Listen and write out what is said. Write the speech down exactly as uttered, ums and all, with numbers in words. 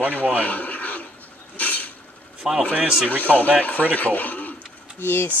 twenty-one. Final Fantasy, we call that critical. Yes.